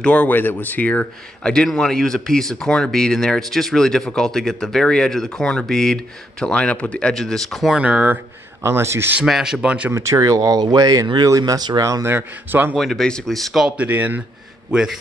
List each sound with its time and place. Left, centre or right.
0.0 s a man's voice: centre
7.7 s speech: centre
8.6 s speech: right
9.2 s speech: centre
9.8 s speech: right
11.8 s speech: right
12.1 s a man's voice: right
12.7 s speech: centre
13.7 s a man's voice: centre
14.7 s speech: centre